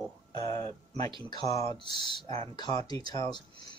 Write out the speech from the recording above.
making cards and card details.